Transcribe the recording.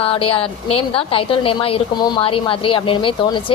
உடைய நேம் தான் டைட்டில் நேமாக இருக்குமோ மாறி மாதிரி அப்படின்னு தோணுச்சு.